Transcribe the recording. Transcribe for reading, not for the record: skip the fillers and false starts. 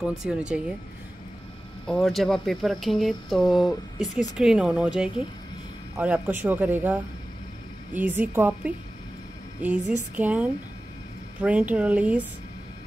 कौन सी होनी चाहिए। और जब आप पेपर रखेंगे तो इसकी स्क्रीन ऑन हो जाएगी और आपको शो करेगा easy copy, easy scan, print release।